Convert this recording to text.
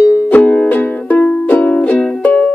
(no speech)